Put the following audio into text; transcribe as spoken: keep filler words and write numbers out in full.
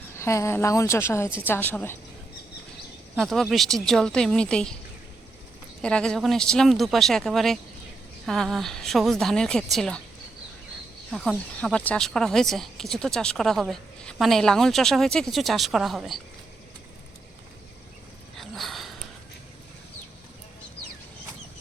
হ্যাঁ, লাঙল চষা হয়েছে, চাষ হবে, নতুবা বৃষ্টির জল তো এমনিতেই। এর আগে যখন এসেছিলাম দুপাশে একেবারে সবুজ ধানের ক্ষেত ছিল, এখন আবার চাষ করা হয়েছে, কিছু তো চাষ করা হবে, মানে লাঙল চষা হয়েছে, কিছু চাষ করা হবে।